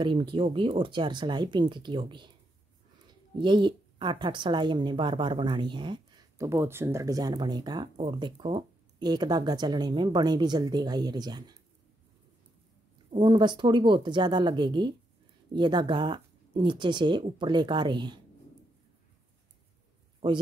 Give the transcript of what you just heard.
Cream की होगी और 4 सिलाई पिंक की होगी। यही 8-8 सिलाई हमने बार बार बनानी है तो बहुत सुंदर डिज़ाइन बनेगा। और देखो एक धागा चलने में बने भी जल्दी का ये डिज़ाइन। ऊन बस थोड़ी बहुत ज़्यादा लगेगी, ये धागा नीचे से ऊपर लेकर आ रहे हैं। कोई।